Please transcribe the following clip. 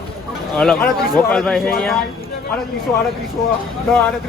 Hello, ગોપાલભાઈ છે અહીંયા. 3800, 3800, 10, 38.